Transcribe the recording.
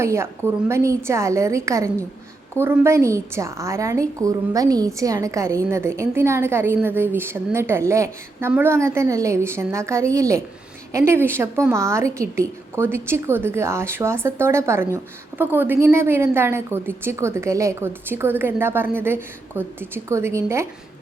വയ്യ, കുറുമ്പനീച്ച അലറി കരഞ്ഞു. കുറുമ്പനീച്ച ആരാണ്? കുറുമ്പനീച്ചയാണ് കരയുന്നത്. എന്തിനാണ് കരയുന്നത്? വിശന്നിട്ടല്ലേ? നമ്മളും അങ്ങനെ തന്നെയല്ലേ, വിശന്നാൽ കരയില്ലേ? എന്റെ വിശപ്പ് മാറിക്കിട്ടി, കൊതിച്ചി കൊതുക് ആശ്വാസത്തോടെ പറഞ്ഞു. അപ്പോൾ കൊതുകിന്റെ പേരെന്താണ്? കൊതിച്ചി കൊതുക് അല്ലേ? കൊതിച്ചി കൊതുക് എന്താ പറഞ്ഞത്? കൊതിച്ചി കൊതുകിന്റെ